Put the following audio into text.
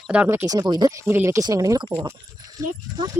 അതായിരുന്നു വെക്കേഷന് പോയത്. ഇനി വലിയ വെക്കേഷൻ എങ്ങനെയെങ്കിലുമൊക്കെ പോകണം.